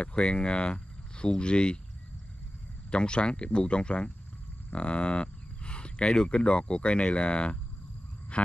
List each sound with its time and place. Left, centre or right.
0.0 s speech: left
2.9 s speech: left